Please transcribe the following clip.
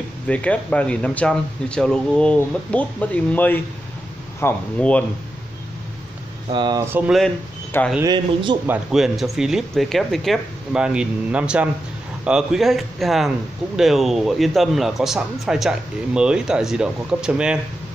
W3500 như treo logo, mất bút, mất email, hỏng nguồn, không lên, cả game ứng dụng bản quyền cho Philips WW3500. Quý khách hàng cũng đều yên tâm là có sẵn file chạy mới tại di động cao cấp.vn.